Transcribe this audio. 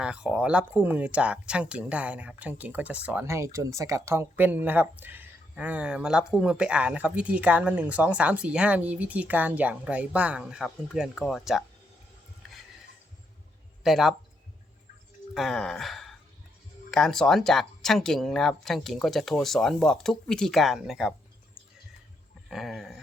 ขอรับคู่มือจากช่างกิ่งได้นะครับ ช่างกิ่งก็จะสอนให้จนสกัดทองเป็นนะครับ มารับคู่มือไปอ่านนะครับ วิธีการมัน 1 2 3 4 5 มีวิธีการอย่างไรบ้างนะครับ เพื่อนๆก็จะ ได้รับ การสอนจากช่างเก่งนะครับ ช่างเก่งก็จะโทรสอนบอกทุกวิธีการนะครับ